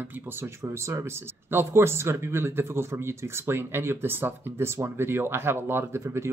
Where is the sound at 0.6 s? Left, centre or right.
Right.